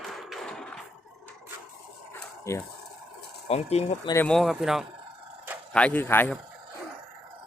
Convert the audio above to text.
นี่ครับ ของจริงครับไม่ได้โม้ครับพี่น้อง ขายคือขายครับ